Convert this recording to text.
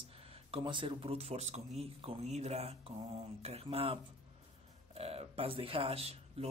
Cómo hacer brute force con Hydra, con CrackMap, pass de hash.